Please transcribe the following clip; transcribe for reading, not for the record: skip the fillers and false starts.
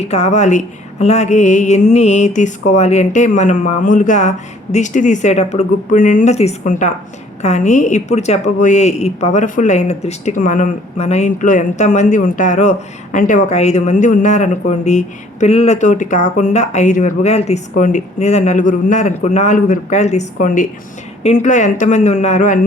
కావాలి. అలాగే ఎన్ని తీసుకోవాలి అంటే మనం మామూలుగా దిష్టి తీసేటప్పుడు గుప్పుడు నిండా తీసుకుంటాం. కానీ ఇప్పుడు చెప్పబోయే ఈ పవర్ఫుల్ అయిన దృష్టికి మనం మన ఇంట్లో ఎంతమంది ఉంటారో, అంటే ఒక 5 మంది ఉన్నారనుకోండి, పిల్లలతోటి కాకుండా 5 మిరపకాయలు తీసుకోండి. లేదా నలుగురు ఉన్నారనుకో 4 మిరపకాయలు తీసుకోండి. ఇంట్లో ఎంతమంది ఉన్నారో.